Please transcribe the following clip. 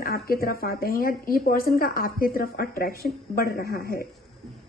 आपके तरफ आते हैं या ये पर्सन का आपके तरफ अट्रैक्शन बढ़ रहा है।